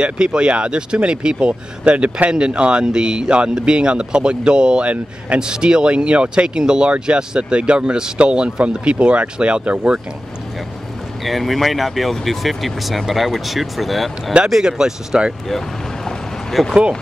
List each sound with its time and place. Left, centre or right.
0.0 s speech: centre
11.2 s speech: centre
14.6 s speech: centre
16.1 s a sound: centre